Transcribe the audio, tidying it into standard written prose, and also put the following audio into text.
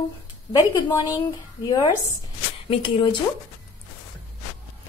Very good morning viewers. మీకు ఈరోజు